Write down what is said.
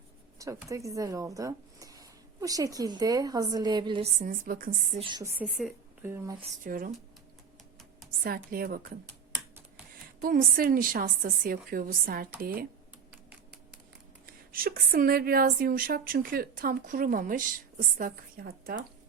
Çok da güzel oldu. Bu şekilde hazırlayabilirsiniz. Bakın, size şu sesi duyurmak istiyorum. Sertliğe bakın. Bu mısır nişastası yapıyor bu sertliği. Şu kısımları biraz yumuşak çünkü tam kurumamış, ıslak hatta.